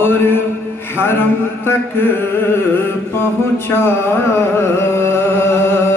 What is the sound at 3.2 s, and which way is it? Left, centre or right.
Mantra, left.